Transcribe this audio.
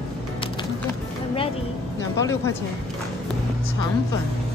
I'm ready. 2包6块钱，肠粉。